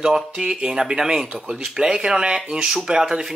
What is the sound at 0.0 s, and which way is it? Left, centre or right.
Speech, centre.